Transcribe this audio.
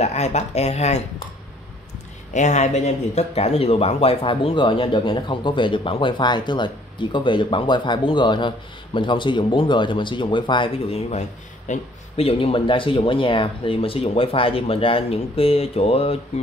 Là iPad Air 2. Air 2 bên em thì tất cả nó đều là bản Wi-Fi 4G nha. Đợt này nó không có về được bản Wi-Fi, tức là chỉ có về được bản Wi-Fi 4G thôi. Mình không sử dụng 4G thì mình sử dụng Wi-Fi, ví dụ như vậy. Đấy. Ví dụ như mình đang sử dụng ở nhà thì mình sử dụng Wi-Fi đi, mình ra những cái chỗ.